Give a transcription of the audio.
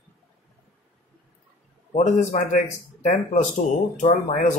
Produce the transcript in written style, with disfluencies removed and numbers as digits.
What is this matrix? 10 plus 2, 12 minus